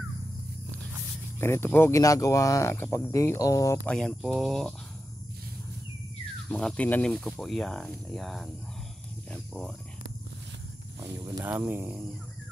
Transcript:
Ganito po ginagawa kapag day off. Ayan po. Mga tinanim ko po yan. Ayan. Ayan po. Mga nyugan namin.